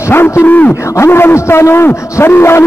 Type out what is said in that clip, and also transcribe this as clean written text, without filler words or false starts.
శాంతిని అనుభవిస్తాను, శరీరానికి.